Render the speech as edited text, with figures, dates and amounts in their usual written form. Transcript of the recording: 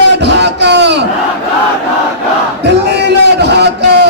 Dhaka, Delhi না ঢাকা।